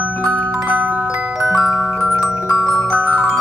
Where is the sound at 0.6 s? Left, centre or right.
Right.